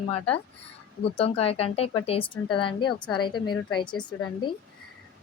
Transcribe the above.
అనమాట. గుత్తొంకాయ కంటే ఎక్కువ టేస్ట్ ఉంటుందండి. ఒకసారి అయితే మీరు ట్రై చేసి చూడండి.